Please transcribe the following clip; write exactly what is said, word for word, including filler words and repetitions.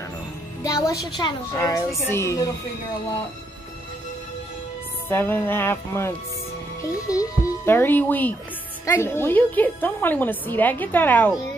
Dad, what's your channel? All right, let's see. Middle finger a lot. Seven and a half months. thirty weeks. thirty weeks. Will you get? Don't nobody want to see that. Get that out.